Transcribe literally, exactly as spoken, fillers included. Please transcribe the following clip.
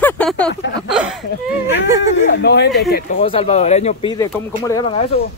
No, gente, que todo salvadoreño pide, ¿cómo, cómo le llaman a eso?